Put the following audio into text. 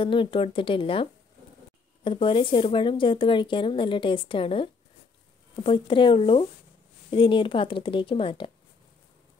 ഒന്നും ഇട്ട് കൊടുത്തിട്ടില്ല. അതുപോലെ ചെറുപഴം ചേർത്ത് കഴിക്കാനും നല്ല ടേസ്റ്റാണ്. അപ്പോൾ ഇത്രയേ ഉള്ളൂ. ഇതിനി ഒരു പാത്രത്തിലേക്ക് മാറ്റാം.